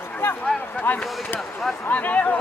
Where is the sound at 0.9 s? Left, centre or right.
Left.